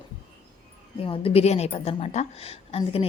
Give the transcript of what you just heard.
ఏమొద్దు, బిర్యానీ అయిపోద్ది అనమాట. అందుకని.